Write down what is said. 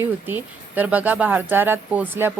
होती. तर बघा, बाजारात पोहोचल्या.